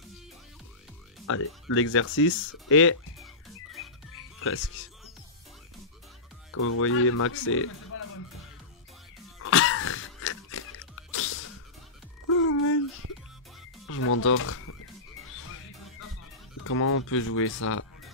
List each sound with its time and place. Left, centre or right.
1.2 s speech: left
4.4 s speech: left
6.5 s speech: left
9.4 s a sound: left
13.0 s music: right
13.8 s speech: left
16.6 s speech: left